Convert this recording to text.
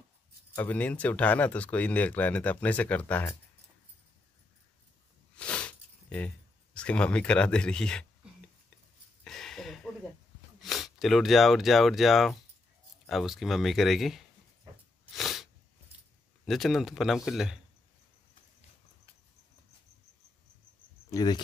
अभी नींद से उठा ना तो उसको नींद लग रहा है, नहीं तो अपने से करता है। ये उसकी मम्मी करा दे रही है। चलो उठ जाओ, उठ जाओ, उठ जाओ। अब उसकी मम्मी करेगी। जो चंदन तुम प्रणाम कर ले। ये देखिए।